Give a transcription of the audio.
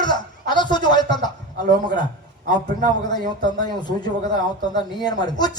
ಅದ ಸೂಜಿ ಹೊಳೆ ತಂದ. ಅಲ್ಲೋ ಮಗನ, ಅವ ಪಿಣ್ಣ ಒಗದ, ಇವ್ ತಂದ, ಇವ್ ಸೂಜಿ ಒಗದ, ಅವ್ ತಂದ, ನೀ ಏನ್ ಮಾಡಿದ? ಹುಚ್ಚ.